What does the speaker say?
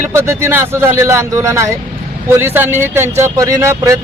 पद्धतीनं असं झालेलं आंदोलन आहे. पोलिसांनीही त्यांच्या परीनं प्रयत्न.